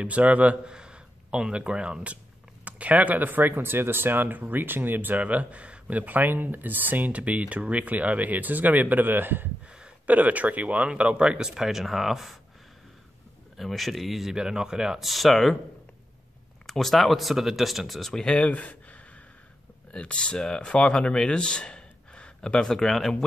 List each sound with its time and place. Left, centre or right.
0.0 s a man's voice: right
10.0 s speech: right; by 12.4 s centre
13.6 s speech: centre
15.0 s speech: centre
16.6 s speech: centre
18.2 s speech: left; by 23.1 s centre